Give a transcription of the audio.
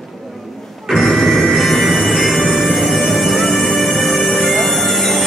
(no speech)